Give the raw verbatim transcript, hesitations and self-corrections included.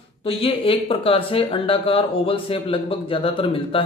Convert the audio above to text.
तो ये एक प्रकार से अंडाकार ओवल शेप लगभग ज्यादातर मिलता है।